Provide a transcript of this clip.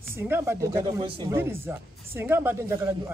Singa mbadde Ogenda kwesimbawo. Wuliriza, singa mbadde njagala nnyo.